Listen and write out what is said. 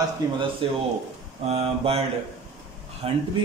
की मदद से वो बर्ड हंट भी।